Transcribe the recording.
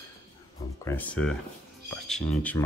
Vamos conhecer a parte íntima.